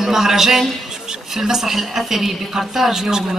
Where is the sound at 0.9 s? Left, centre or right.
Centre.